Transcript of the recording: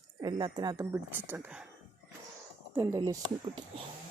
എല്ലാത്തിനകത്തും പിടിച്ചിട്ടുണ്ട്. ഇതെന്റെ ലക്ഷ്മിക്കുട്ടി.